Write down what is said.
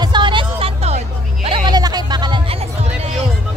Lanzones, si Santon. Parang malalaki bakalan. Lanzones.